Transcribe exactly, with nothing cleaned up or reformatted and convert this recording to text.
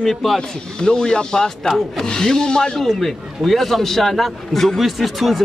But no, uyabhasta yimi umalume, uyezwa mshana, ngizobuyisa isithunzi.